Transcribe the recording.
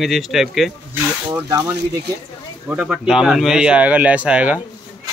इस टाइप के जी। और दामन भी देखिए, गोटा पट्टी दामन में ये आएगा, लेस आएगा।